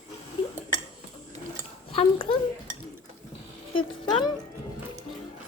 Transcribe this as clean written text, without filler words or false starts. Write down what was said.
삼촌? 13?